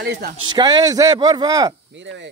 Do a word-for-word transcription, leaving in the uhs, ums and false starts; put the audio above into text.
Cállense, porfa. Mire, ve.